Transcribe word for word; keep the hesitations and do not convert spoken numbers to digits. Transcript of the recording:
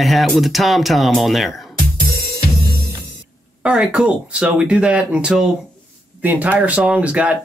Hi-hat with a tom-tom on there. All right, cool. So we do that until the entire song has got